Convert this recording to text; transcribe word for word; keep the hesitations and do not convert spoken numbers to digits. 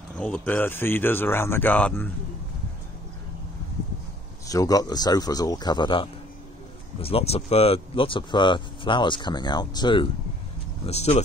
And all the bird feeders around the garden. Still got the sofas all covered up. There's lots of bird, lots of uh, flowers coming out too. And there's still a